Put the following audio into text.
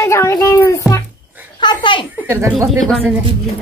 बस्दै बस्दै।